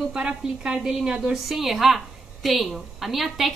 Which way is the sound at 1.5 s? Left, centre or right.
Centre.